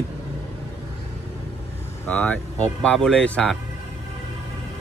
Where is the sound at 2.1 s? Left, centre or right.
Centre.